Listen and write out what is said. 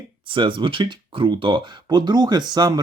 Це звучить круто. По-друге, сам